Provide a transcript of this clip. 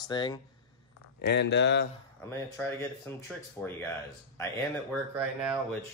Thing. And I'm gonna try to get some tricks for you guys. I am at work right now, which